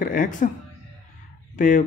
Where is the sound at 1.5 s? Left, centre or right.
Left.